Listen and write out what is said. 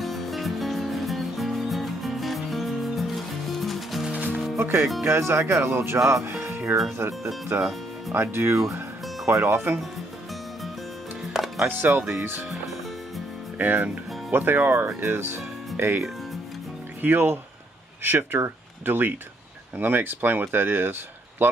Okay guys, I got a little job here that I do quite often. I sell these, and what they are is a heel shifter delete. And let me explain what that is. A lot